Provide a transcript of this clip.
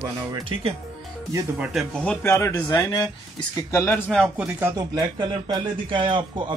बना हुआ है, ठीक है। ये दुपट्टा है, बहुत प्यारा डिजाइन है। इसके कलर्स मैं आपको दिखाता हूँ। ब्लैक कलर पहले दिखाया आपको, अब।